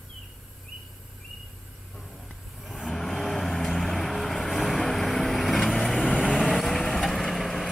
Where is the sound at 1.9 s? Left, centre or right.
Centre.